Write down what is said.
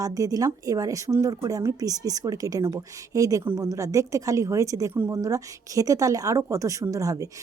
বাদ দিয়ে দিলাম। এবারে সুন্দর করে আমি পিস পিস করে কেটে নেবো। এই দেখুন বন্ধুরা, দেখতে খালি হয়েছে, দেখুন বন্ধুরা, খেতে তাহলে আরও কত সুন্দর হবে।